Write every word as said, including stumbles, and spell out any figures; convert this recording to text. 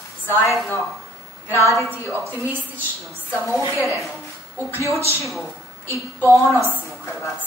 Zajedno graditi optimističnu, samouvjerenu, uključivu i ponosnu Hrvatsku.